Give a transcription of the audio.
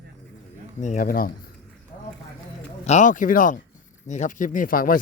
นี่ครับพี่น้อง เอาคลิปพี่น้อง นี่ครับคลิปนี้ฝากไว้